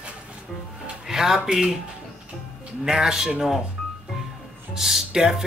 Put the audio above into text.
Happy National Stephen.